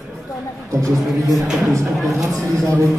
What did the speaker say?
Takže jsme viděli pokus opět na cíli závodníka.